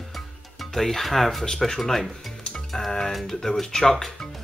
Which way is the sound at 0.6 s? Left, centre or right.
Centre.